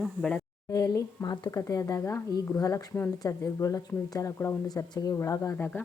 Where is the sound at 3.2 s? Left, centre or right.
Left.